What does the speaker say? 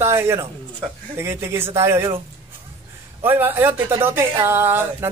Tayo, yun oh. Tigil-tigil sa tayo, yun oh. Oy, ayun, Tita Doti,